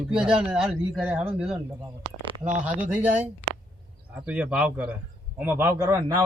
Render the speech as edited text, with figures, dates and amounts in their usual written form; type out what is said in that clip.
21,000 ને હાલ 20 કરે, હાલો મેલો ને બાપા, એટલે હાજો થઈ જાય. આ તો એ ભાવ કરે, આમાં ભાવ કરવા ના.